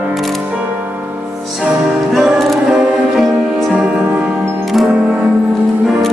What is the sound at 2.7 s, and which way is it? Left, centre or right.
Music, centre.